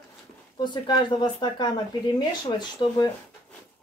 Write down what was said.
После каждого стакана перемешивать, чтобы